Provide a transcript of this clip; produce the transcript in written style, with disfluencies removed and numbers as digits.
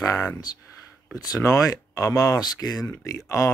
Fans. But tonight I'm asking the